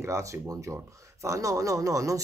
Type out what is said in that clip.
Ringrazio e buongiorno. Fa no, no, no, non.